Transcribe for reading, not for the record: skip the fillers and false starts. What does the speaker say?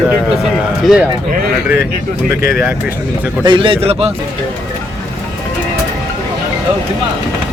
ಇದೆಯಾ? ನಡ್ರಿ ಮುಂದಕ್ಕೆ. ಇದು ಯಾಕೆ ಇಷ್ಟು ನಿಮಿಷ? ಇಲ್ಲೇ ಐತಲ್ಲಪ್ಪ.